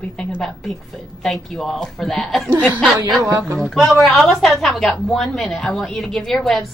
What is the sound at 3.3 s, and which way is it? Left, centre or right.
Speech, right.